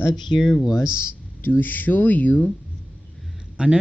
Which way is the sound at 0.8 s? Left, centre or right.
Right.